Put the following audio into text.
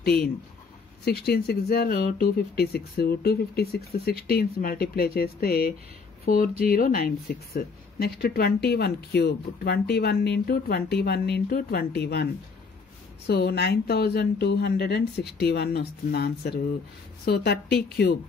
16 6 are 256, 256 16 multiply చేస్తే 4096. Next 21 cube, 21 into 21 into 21, so 9261 వస్తుంది answer. So 30 cube.